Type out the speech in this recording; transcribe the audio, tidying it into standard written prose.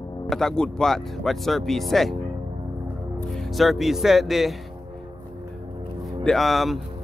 That's a good part what Sir P said. Sir P said the